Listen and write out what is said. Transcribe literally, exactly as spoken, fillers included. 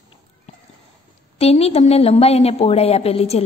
તેની તમને લંબાઈ અને પહોળાઈ આપેલી છે.